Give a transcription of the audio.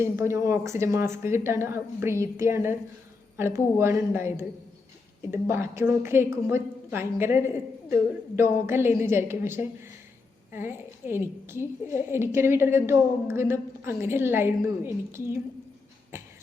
ഇപ്പോൾ ഞാൻ oxygen mask കിട്ടാണ്ട് ബ്രീത്ത് ചെയ്യാണ്ട് ആൾ പോവുകയാണ് ഉണ്ടായത്. ഇത് ബാക്കിയുള്ളവർക്ക് കേൾക്കുമ്പോൾ ഭയങ്കര ഇത് ഡോഗല്ലേ എന്ന് വിചാരിക്കും. പക്ഷേ എനിക്കൊരു വീട്ടുകാർക്ക് ഡോഗെന്ന് അങ്ങനെയല്ലായിരുന്നു. എനിക്ക്.